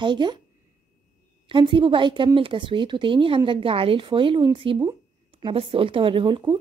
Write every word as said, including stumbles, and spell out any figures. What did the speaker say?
حاجة. هنسيبه بقى يكمل تسويته تاني، هنرجع عليه الفويل ونسيبه. أنا بس قلت اوريهولكم.